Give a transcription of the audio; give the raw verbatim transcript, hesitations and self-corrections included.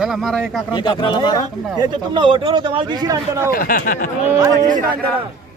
चला मारा एक अकरा. एक अकराला मारा. ते तर तुम्हाला होटवर होतं, मला दिशी आणतो ना हो. मला दिशी आणतो ना.